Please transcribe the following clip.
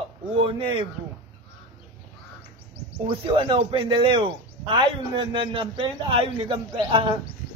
Uonevu, usiwe na upendeleo. Ayu nampenda, ayu nikampenda.